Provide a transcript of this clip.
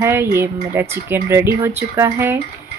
है। ये मेरा चिकन रेडी हो चुका है।